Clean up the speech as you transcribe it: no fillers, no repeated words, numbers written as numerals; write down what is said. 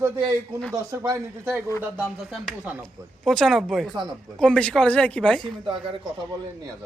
যদি এই কোনো দর্শক ভাই নিতে চায়, এই গরুটার দাম চাচ্ছে আমি 95। 95। 95। কম বেশি করা যায় কি ভাই? সীমিত আকারে কথা বলে নিয়ে যাবে।